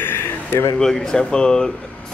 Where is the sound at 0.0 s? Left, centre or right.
Left.